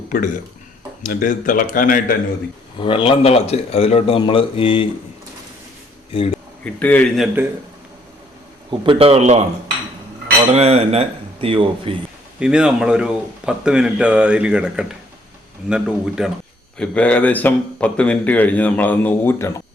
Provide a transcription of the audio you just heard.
ഉപ്പിടുക. എന്നിട്ട് തിളക്കാനായിട്ട് അനുവദിക്കും. വെള്ളം തിളച്ച് അതിലോട്ട് നമ്മൾ ഈ ഇട്ട് കഴിഞ്ഞിട്ട് ഉപ്പിട്ട വെള്ളമാണ്, ഉടനെ തന്നെ തീ ഓഫ് ചെയ്യും. ഇനി നമ്മളൊരു 10 മിനിറ്റ് അത് അതിൽ കിടക്കട്ടെ, എന്നിട്ട് ഊറ്റണം. ഇപ്പോൾ ഏകദേശം 10 മിനിറ്റ് കഴിഞ്ഞ് നമ്മളതൊന്ന് ഊറ്റണം.